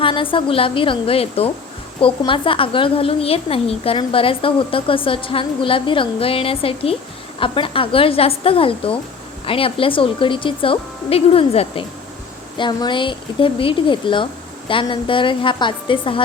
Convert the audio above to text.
छान असा गुलाबी रंग येतो. कोकमाचा आगळ घालून येत नाही, कारण बऱ्याचदा होतं कसं, छान गुलाबी रंग येण्यासाठी आपण आगळ जास्त घालतो आणि आपल्या सोलकढीची चव बिघडून जाते. त्यामुळे इथे बीट घेतलं, त्यानंतर ह्या 5 ते 6.